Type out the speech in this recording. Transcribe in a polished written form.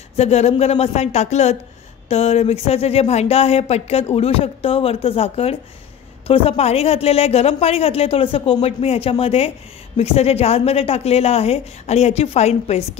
जर गरम गरम असताना टाकलं तर मिक्सरचं जे भांडं आहे पटकन उडू शकतं वरचं झाकण. थोडंसं पाणी घातलेलं आहे, गरम पाणी घातलं आहे, थोडंसं कोमट मी ह्याच्यामध्ये मिक्सरच्या जारमध्ये टाकलेलं आहे आणि ह्याची फाईन पेस्ट.